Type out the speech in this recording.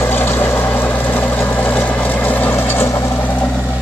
(no speech)